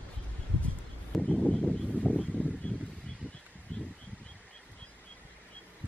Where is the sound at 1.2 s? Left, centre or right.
Centre.